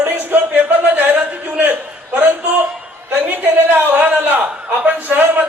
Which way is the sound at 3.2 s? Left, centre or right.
Right.